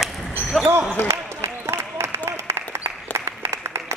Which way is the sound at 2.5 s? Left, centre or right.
Right.